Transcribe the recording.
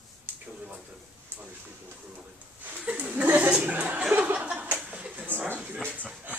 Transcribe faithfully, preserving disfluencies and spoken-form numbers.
Because we like to punish people cruelly. All right.